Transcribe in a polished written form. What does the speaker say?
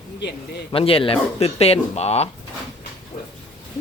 มันเย็นเด้ มันเย็นแหละ ตื่นเต้นบ่?